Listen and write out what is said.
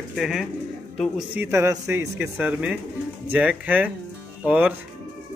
सकते हैं। तो उसी तरह से इसके सर में जैक है और।